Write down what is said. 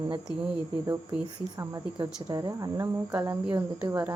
அன்னத்தையும் ஏதேதோ பேசி சம்மதிக்க வச்சுட்டாரு. அன்னமும் கிளம்பி வந்துட்டு வர.